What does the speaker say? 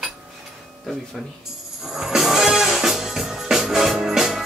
That'd be funny.